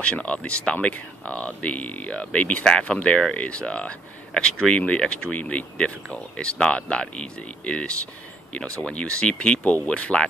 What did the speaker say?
Of the stomach, the baby fat from there is extremely, extremely difficult. It's not that easy. It is, so when you see people with flat